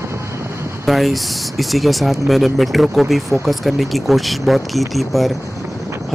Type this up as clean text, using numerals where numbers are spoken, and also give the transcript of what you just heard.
Guys इसी के साथ मैंने मेट्रो को भी फोकस करने की कोशिश बहुत की थी, पर।